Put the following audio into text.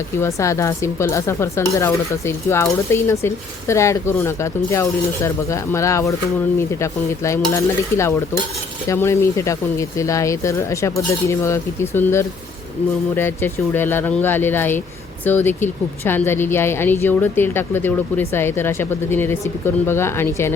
किंवा साधा सिंपल असा फरसाण जर आवडत असेल किंवा आवडतही नसेल तर ॲड करू नका, तुमच्या आवडीनुसार बघा. मला आवडतो म्हणून मी इथे टाकून घेतला आहे, मुलांना देखील आवडतो त्यामुळे मी इथे टाकून घेतलेला आहे. तर अशा पद्धतीने बघा किती सुंदर मुरमुऱ्याच्या चिवड्याला रंग आलेला आहे, चव देखील खूप छान झालेली आहे आणि जेवढं तेल टाकलं तेवढं पुरेसं आहे. तर अशा पद्धतीने रेसिपी करून बघा आणि चॅनल.